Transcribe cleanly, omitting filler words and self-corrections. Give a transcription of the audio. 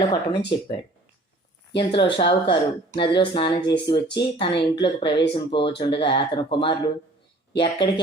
కొట్టమని చెప్పాడు. ఇంతలో షావుకారు నదిలో స్నానం చేసి వచ్చి తన ఇంట్లోకి ప్రవేశింపవచ్చుండగా అతని కుమారులు ఎక్కడికి